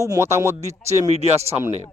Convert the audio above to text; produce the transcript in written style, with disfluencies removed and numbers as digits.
মতামত দিচ্ছে মিডিয়ার সামনে।